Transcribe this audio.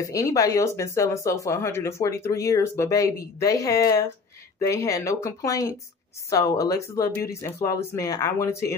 If anybody else been selling soap for 143 years, but baby, they have. They had no complaints. So Alexis Love Beauties and Flawless Man, I wanted to